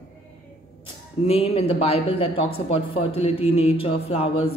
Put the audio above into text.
name in the Bible that talks about fertility, nature, flowers,